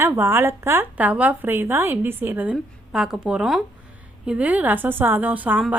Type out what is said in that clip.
வாழைக்காய் தவா ஃப்ரை தான் எப்படி செய்கிறதுன்னு பார்க்க போகிறோம். இது ரச சாதம், சாம்பார்.